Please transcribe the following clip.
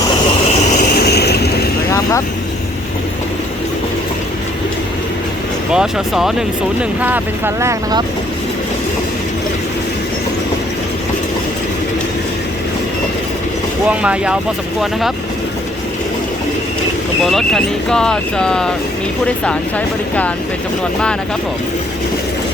สวยงามครับบชส1015 เป็นคันแรกนะครับ พ่วงมายาวพอสมควรนะครับ ขบวนรถคันนี้ก็จะมีผู้โดยสารใช้บริการเป็นจำนวนมากนะครับผม